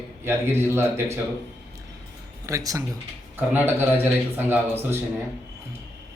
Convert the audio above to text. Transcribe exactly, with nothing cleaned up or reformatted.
ಯಾದಗಿರಿ ಜಿಲ್ಲಾ ಅಧ್ಯಕ್ಷರು. ರೈತ ಸಂಘ. ಕರ್ನಾಟಕ ರಾಜ್ಯ ರೈತ ಸಂಘ ಹಾಗೂ ಹಸಿರು ಸೇನೆ.